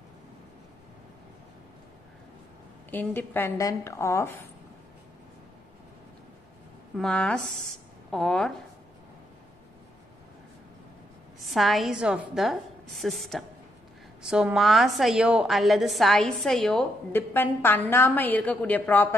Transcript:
Independent of mass or size of the system. So மாஸையோ அல்லது சைஸையோ depend பண்ணாமல் இருக்கக்கூடிய property.